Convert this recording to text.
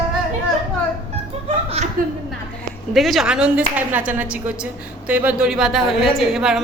দেখেছো আনন্দে সাহেব নাচানাচি করছে। তো এবার দড়ি বাঁধা হয়ে গেছে, এবার।